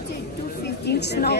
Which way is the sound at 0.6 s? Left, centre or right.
Left.